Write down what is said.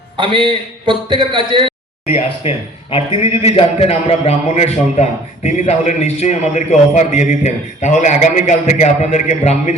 আমি প্রত্যেকের কাছে আসতেন আর তিনি যদি জানতেন আমরা ব্রাহ্মণের সন্তান, তিনি তাহলে নিশ্চয়ই আমাদেরকে অফার দিয়ে দিতেন, তাহলে আগামীকাল থেকে আপনাদেরকে ব্রাহ্মণ।